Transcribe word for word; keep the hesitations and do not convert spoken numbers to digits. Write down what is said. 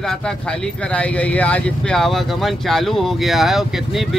रास्ता खाली कराई गई है, आज इस पे आवागमन चालू हो गया है और कितनी।